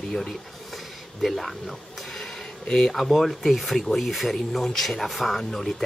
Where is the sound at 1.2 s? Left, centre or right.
Centre.